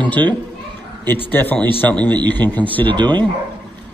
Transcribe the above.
To. It's definitely something that you can consider doing.